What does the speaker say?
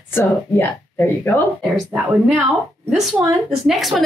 So yeah, there you go. There's that one. Now, this next one.